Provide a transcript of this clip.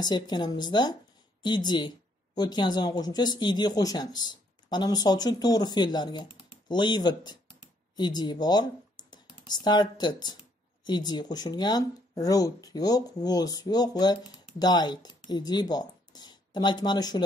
Yasayotganimizda ed, o'tgan zamon qo'shimchasi ed qo'shamiz. Mana misol uchun to'g'ri fe'llarga lived ed bor, started ed qo'shilgan, wrote yo'q, was yo'q va died ed bor. Demak, mana shular.